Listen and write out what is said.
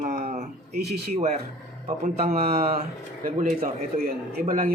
ACC wire papuntang regulator. Ito yun. Iba lang.